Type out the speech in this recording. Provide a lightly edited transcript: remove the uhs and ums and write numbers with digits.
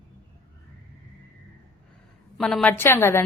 మనం మర్చాం కదండి.